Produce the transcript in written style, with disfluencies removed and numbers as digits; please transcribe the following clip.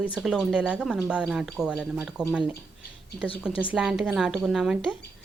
ఇసుకలో ఉండేలాగా మనం బాగా నాటుకోవాలన్నమాట కొమ్మల్ని. ఇటు కొంచెం స్లాంట్గా నాటుకున్నామంటే.